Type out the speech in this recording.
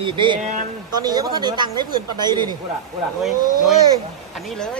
อีกดิ แม่น ตอนนี้ยังบ่ทันได้ตั้งในพื้นปานใดเลยนี่ พูดอะ พูดอะ โอ้ย อันนี้เล